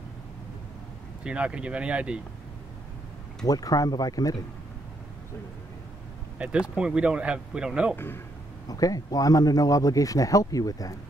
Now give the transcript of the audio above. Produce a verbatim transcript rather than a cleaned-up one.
So you're not going to give any I D? What crime have I committed? At this point, we don't have, we don't know. Okay. Well, I'm under no obligation to help you with that.